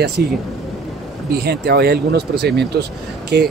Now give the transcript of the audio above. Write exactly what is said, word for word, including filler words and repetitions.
Sigue vigente. Hay algunos procedimientos que